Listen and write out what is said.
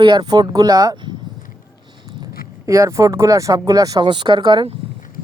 এয়ারপোর্টগুলা সবগুলা সংস্কার করেন।